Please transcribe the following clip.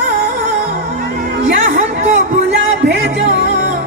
या हमको बुला भेजो।